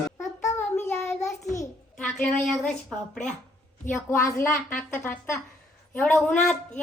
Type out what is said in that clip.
पप्पा, मम्मी जेवायला बसली. टाकल्या बाई एकदाच पापड्या. एक वाजला टाकता टाकता एवढ्या उन्हात.